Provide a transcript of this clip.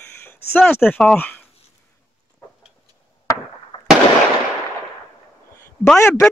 Thursday foul. By a bit.